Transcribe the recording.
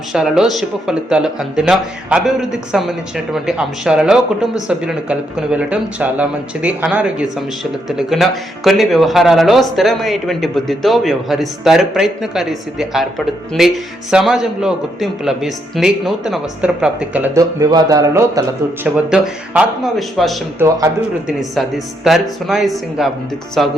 అంశాలలో శుభ ఫలితాలు అందిన అభివృద్ధికి సంబంధించినటువంటి అంశాలలో కుటుంబ సభ్యులను కలుపుకుని వెళ్ళటం చాలా మంచిది. అనారోగ్య సమస్యలు తొలగిన కొన్ని వ్యవహారాలలో స్థిరమైనటువంటి బుద్ధితో వ్యవహరిస్తారు. ప్రయత్నకారి సిద్ధి ఏర్పడుతుంది. సమాజంలో గుర్తింపు లభిస్తుంది. నూతన వస్త్ర ప్రాప్తి కలదు. వివాదాలలో తలదూర్చవద్దు. ఆత్మవిశ్వాసంతో అభివృద్ధిని సాధిస్తారు. సునాయాసంగా ముందుకు సాగు.